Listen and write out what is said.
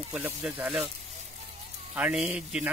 उपलब्ध झालं आणि.